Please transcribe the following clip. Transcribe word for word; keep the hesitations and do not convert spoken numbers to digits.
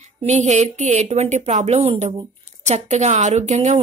మీ హెయిర్కి ఎటువంటి ప్రాబ్లం ఉండవు, చక్కగా ఆరోగ్యంగా.